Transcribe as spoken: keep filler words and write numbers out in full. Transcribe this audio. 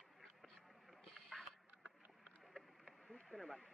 Hút cái này bạn.